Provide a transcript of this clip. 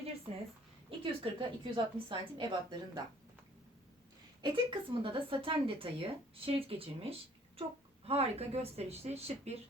Bilirsiniz. 240'a 260 santim ebatlarında. Etek kısmında da saten detayı şerit geçilmiş. Çok harika, gösterişli, şık bir